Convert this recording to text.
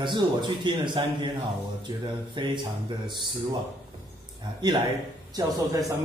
可是我去听了3天哈，我觉得非常的失望啊！一来教授在上面。